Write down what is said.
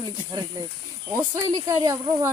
വിളിക്കാറില്ലേ? ഓസ്ട്രേലിയക്കാരി അവരുടെ.